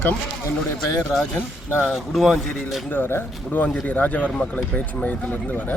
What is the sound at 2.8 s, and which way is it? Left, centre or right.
Speech, left.